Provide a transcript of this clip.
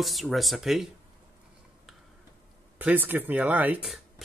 Recipe. Please give me a like.